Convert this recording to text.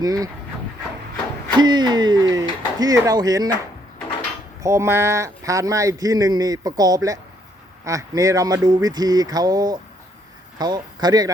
ที่เราเห็นนะ พอมาผ่านมาอีกทีหนึ่งนี่ประกอบแล้ว อ่ะนี่เรามาดูวิธีเขาเรียก